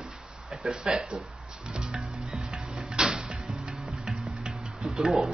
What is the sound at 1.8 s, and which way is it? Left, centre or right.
Music, centre.